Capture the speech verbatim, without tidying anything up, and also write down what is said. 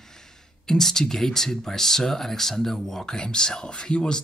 Instigated by Sir Alexander Walker himself. He was